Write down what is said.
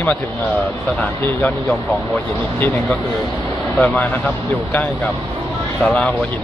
มาถึงสถานที่ยอดนิยมของหัวหินอีกที่หนึ่งก็คือเปิดมานะครับ อยู่ใกล้กับ ศาลาหัวหิน